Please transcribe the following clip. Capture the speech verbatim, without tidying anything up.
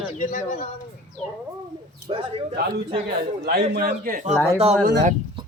ચાલુ છે કે લાઈવમાં એમ કે? લાઈવમાં.